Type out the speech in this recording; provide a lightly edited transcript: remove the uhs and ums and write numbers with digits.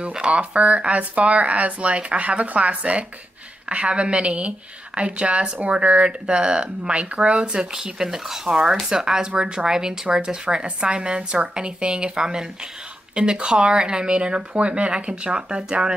Offer as far as like, I have a classic, I have a mini. I just ordered the micro to keep in the car. So as we're driving to our different assignments or anything, if I'm in the car and I made an appointment, I can jot that down.